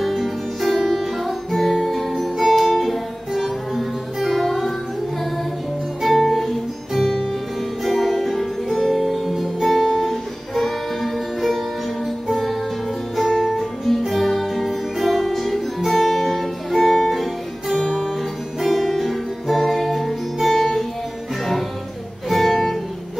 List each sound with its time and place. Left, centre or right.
0.0 s music: centre
6.0 s music: centre
8.7 s music: centre
9.1 s music: centre
22.3 s music: centre